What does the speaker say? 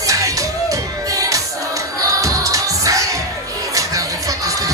Say. Say. Now, fuck this thing.